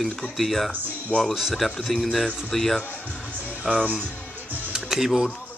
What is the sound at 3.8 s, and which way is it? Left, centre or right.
Speech, right.